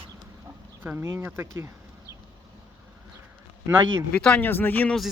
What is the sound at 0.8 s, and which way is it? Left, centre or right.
Speech, centre.